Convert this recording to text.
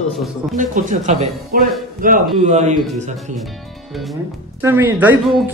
そうそうそう。で、こっちの壁。これが Who Are You っていう作品やね。これね。ちなみにだいぶ大き